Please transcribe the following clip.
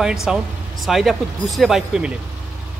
Sound शायद आपको दूसरे बाइक पे मिले।